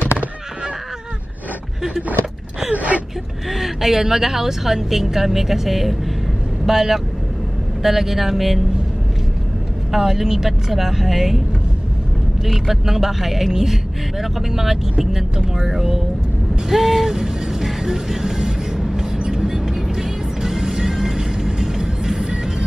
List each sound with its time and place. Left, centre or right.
2.7 s speech: right
3.4 s a woman's voice: centre
9.9 s speech: centre
12.4 s speech: centre
16.6 s music: centre